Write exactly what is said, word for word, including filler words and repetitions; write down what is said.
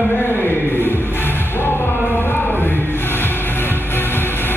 May, Boban Obradović.